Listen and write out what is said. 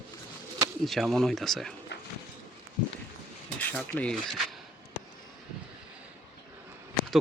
যা মনে হইতাছে শার্ট লেগে গেছে। তো।